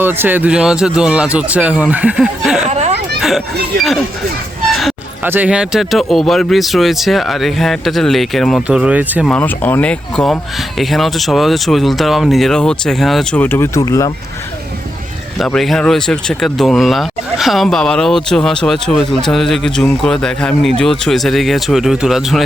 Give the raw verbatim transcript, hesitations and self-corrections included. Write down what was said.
হচ্ছে দুজন হচ্ছে দোলনা চড়ছে এখন। আচ্ছা, এখানে একটা একটা ওভারব্রিজ রয়েছে, আর এখানে একটা একটা লেকের মতো রয়েছে। মানুষ অনেক কম এখানে। হচ্ছে সবাই হচ্ছে ছবি তুলতে পারবো, আমি নিজেরাও হচ্ছে এখানে হচ্ছে ছবি টবি তুললাম। তারপর এখানে রয়েছে হচ্ছে একটা দোলনা। আমার বাবারাও হচ্ছে ওখানে সবাই ছবি তুলছে। আমি যদি জুম করে দেখা, আমি নিজেও হচ্ছে ওই সাইডে গিয়ে ছবি টবি তোলার জন্য।